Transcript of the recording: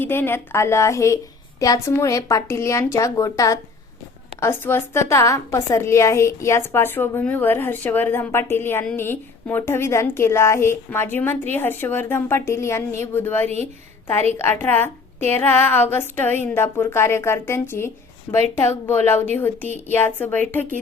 देण्यात आलं आहे. त्याचमुळे पाटील यांच्या गोटात अस्वस्थता पसरली आहे. याच पार्श्वभूमीवर हर्षवर्धन पाटील यांनी मोठं विधान केलं आहे. माजी मंत्री हर्षवर्धन पाटील यांनी बुधवारी तारीख 13 ऑगस्ट इंदापूर कार्यकर्त्यांची बैठक बोलावली होती. याच बैठकीत.